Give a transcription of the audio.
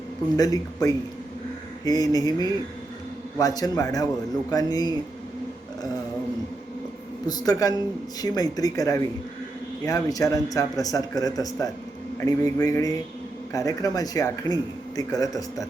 पुंडलिक पै हे नेहमी वाचन वाढावं, लोकांनी पुस्तकांशी मैत्री करावी ह्या विचारांचा प्रसार करत असतात आणि वेगवेगळे कार्यक्रमाची आखणी ते करत असतात.